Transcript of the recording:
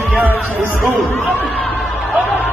Yards to school.